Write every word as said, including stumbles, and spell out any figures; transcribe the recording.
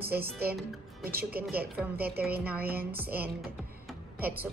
System, which you can get from veterinarians and pet.